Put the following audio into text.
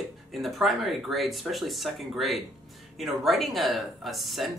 In the primary grade, especially second grade, you know, writing a sentence.